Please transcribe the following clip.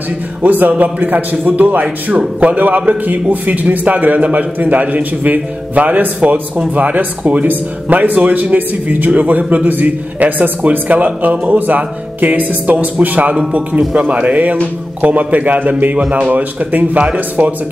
Usando o aplicativo do Lightroom. Quando eu abro aqui o feed do Instagram da Maju Trindade, a gente vê várias fotos com várias cores, mas hoje nesse vídeo eu vou reproduzir essas cores que ela ama usar, que é esses tons puxados um pouquinho pro amarelo, com uma pegada meio analógica. Tem várias fotos aqui.